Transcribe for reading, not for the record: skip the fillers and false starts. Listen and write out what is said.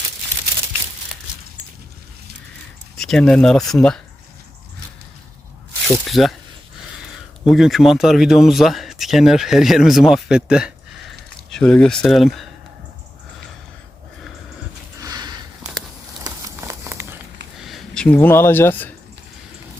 Tikenlerin arasında. Çok güzel. Bugünkü mantar videomuzda tikenler her yerimizi mahvetti. Şöyle gösterelim. Şimdi bunu alacağız.